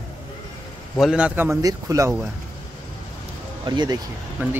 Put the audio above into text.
भोलेनाथ का मंदिर खुला हुआ है। और ये देखिए नंदी।